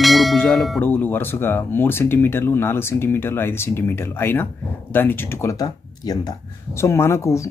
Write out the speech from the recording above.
మూడు భుజాల పొడవులు వరుసగా 3 సెంటీమీటర్లు, 4 సెంటీమీటర్లు, 5 సెంటీమీటర్లు అయినా దాని చుట్టుకొలత ఎంత? సో మనకు